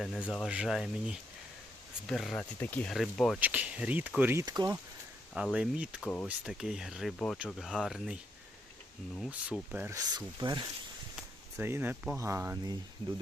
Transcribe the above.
Не заважає мені збирати такі грибочки. Рідко-рідко, але мітко ось такий грибочок гарний. Ну, супер, супер. Це і непоганий.